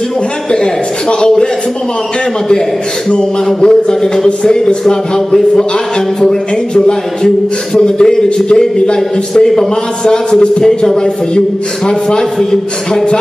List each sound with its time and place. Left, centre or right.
3.6 s speech: left
11.9 s speech: left
12.4 s speech: centre